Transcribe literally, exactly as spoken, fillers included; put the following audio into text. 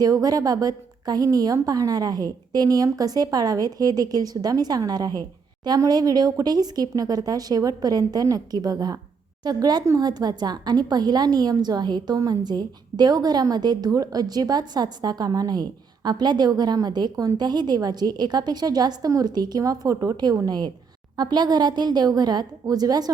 देवघराबाबत काही नियम पाहणार आहे. ते नियम कसे पाळावेत हे देखील सुद्धा मी सांगणार आहे. त्यामुळे व्हिडिओ कुठेही स्किप न करता शेवटपर्यंत नक्की बघा. सगळ्यात महत्त्वाचा आणि पहिला नियम जो आहे तो म्हणजे देवघरामध्ये धूळ अजिबात साचता कामा नये. आपल्या देवघरामध्ये कोणत्याही देवाची एकापेक्षा जास्त मूर्ती किंवा फोटो ठेवू नयेत. आपल्या घरातील देवघरात उजव्या.